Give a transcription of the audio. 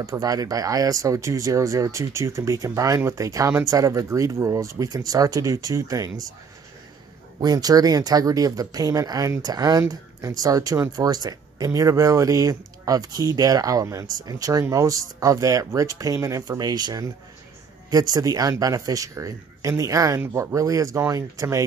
Provided by ISO 20022 can be combined with a common set of agreed rules, we can start to do two things. We ensure the integrity of the payment end-to-end and start to enforce the immutability of key data elements, ensuring most of that rich payment information gets to the end beneficiary. In the end, what really is going to make